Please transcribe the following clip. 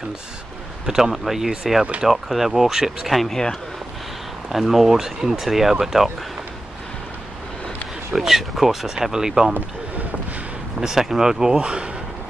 Predominantly used the Albert Dock. Their warships came here and moored into the Albert Dock, which of course was heavily bombed in the Second World War.